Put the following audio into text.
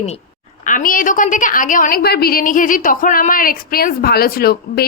আমি এই দোকান থেকে আগে অনেকবার বিরিয়ানি খেয়েছি, তখন আমার এক্সপিরিয়েন্স ভালো ছিল।